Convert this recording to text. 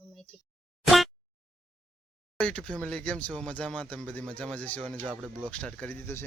YouTube family, કેમ છો? મજામાં? તમે બધી મજામાં જશો. અને જો આપણે બ્લોગ સ્ટાર્ટ કરી દીધો છે.